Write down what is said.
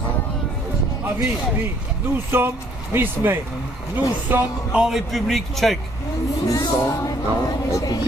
Ah oui, nous sommes, my jsme, nous sommes en République tchèque. Nous sommes en République.